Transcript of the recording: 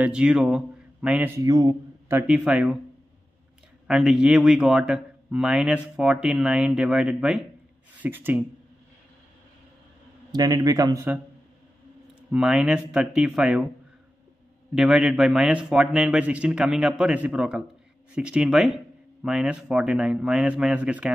0 minus u 35, and a we got minus 49 divided by 16. Then it becomes minus 35 divided by minus 49 by 16, coming up a reciprocal, 16 by minus 49, minus minus gets cancelled.